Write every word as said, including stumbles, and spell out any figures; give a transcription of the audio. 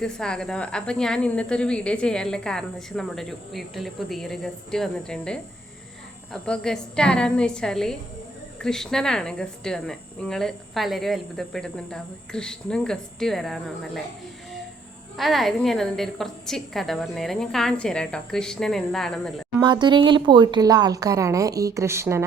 സ്വാഗതം. അപ്പം ഞാൻ ഇന്നത്തെ ഒരു വീഡിയോ ചെയ്യാനുള്ള കാരണം വെച്ചാൽ നമ്മുടെ ഒരു വീട്ടിൽ പുതിയൊരു ഗസ്റ്റ് വന്നിട്ടുണ്ട്. അപ്പോൾ ഗസ്റ്റ് ആരാന്ന് വെച്ചാൽ കൃഷ്ണനാണ് ഗസ്റ്റ് വന്നത്. നിങ്ങൾ പലരും അത്ഭുതപ്പെടുന്നുണ്ടാവും, കൃഷ്ണൻ ഗസ്റ്റ് വരാനാണല്ലേ. അതായത് ഞാൻ അതിന്റെ ഒരു കുറച്ച് കഥ പറഞ്ഞുതരാം, ഞാൻ കാണിച്ചു തരാം കേട്ടോ കൃഷ്ണൻ എന്താണെന്നുള്ളത്. മധുരയിൽ പോയിട്ടുള്ള ആൾക്കാരാണ് ഈ കൃഷ്ണൻ.